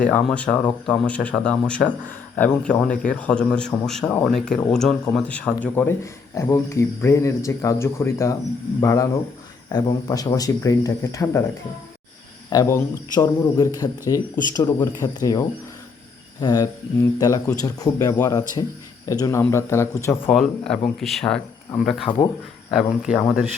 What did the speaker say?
আমাশা, রক্ত আমাশা, সাদা আমাশা এবং কি অনেকের হজমের সমস্যা, অনেকের ওজন কমাতে সাহায্য করে এবং কি ব্রেনের যে কার্যকারিতা বাড়ানো এবং পাশাপাশি ব্রেনটাকে ঠান্ডা রাখে। এবং চর্মরোগের ক্ষেত্রে, কুষ্ঠরোগের ক্ষেত্রেও তেলাকুচার খুব ব্যবহার আছে। এজন্য আমরা তেলাকুচা ফল এবং কি শাক আমরা খাবো এবং কি আমাদের।